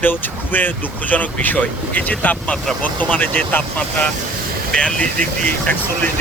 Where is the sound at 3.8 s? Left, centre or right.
Left.